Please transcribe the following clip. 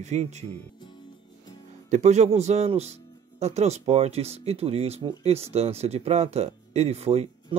20. Depois de alguns anos na Transportes e Turismo Estância de Prata, ele foi